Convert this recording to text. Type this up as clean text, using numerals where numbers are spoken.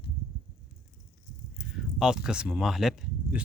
Alt kısmı mahlep, üst